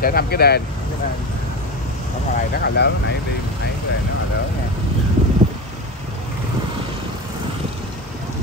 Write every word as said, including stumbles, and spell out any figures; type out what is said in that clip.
Sẽ thăm cái đền, cái đền ở ngoài này rất là lớn, nãy đi mình thấy cái đền rất là lớn nha.